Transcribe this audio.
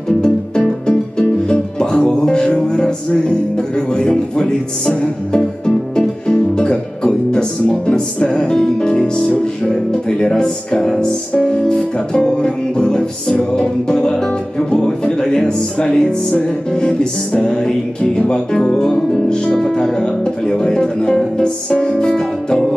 Похоже, мы разыгрываем в лицах какой-то смутно старенький сюжет или рассказ, в котором было все, была любовь и две столицы, и старенький вагон, что поторапливает нас, в котором